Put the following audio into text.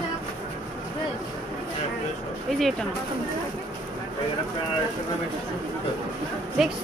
এই যে এটা না। দেখছি।